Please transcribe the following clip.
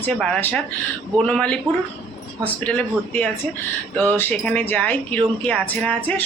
বারাসাত বনমালীপুর হসপিটালে ভর্তি আছে। তো সেখানে যাই, কীরকম কী আছে না আছে।